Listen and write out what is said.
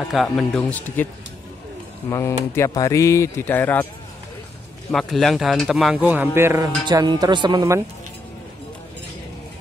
Agak mendung sedikit. Memang tiap hari di daerah Magelang dan Temanggung hampir hujan terus teman-teman.